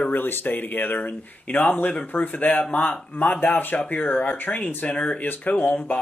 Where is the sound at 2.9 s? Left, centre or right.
Left.